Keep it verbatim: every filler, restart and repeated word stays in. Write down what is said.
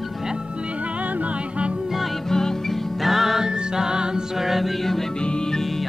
Bethlehem I had my birth. Dance, dance, wherever you may be.